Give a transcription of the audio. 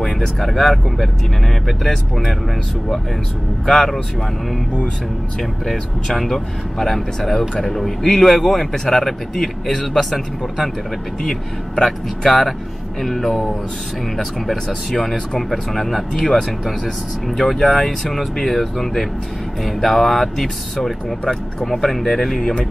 Pueden descargar, convertir en MP3, ponerlo en su carro, si van en un bus, siempre escuchando para empezar a educar el oído. Y luego empezar a repetir. Eso es bastante importante, repetir, practicar en las conversaciones con personas nativas. Entonces yo ya hice unos videos donde daba tips sobre cómo aprender el idioma.